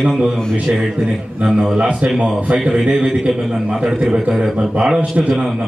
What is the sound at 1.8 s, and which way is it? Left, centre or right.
Speech, right.